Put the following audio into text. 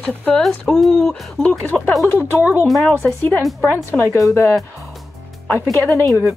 To first, ooh, look, it's that little adorable mouse. I see that in France when I go there. I forget the name of it.